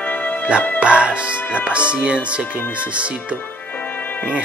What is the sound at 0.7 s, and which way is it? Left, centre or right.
Music, right.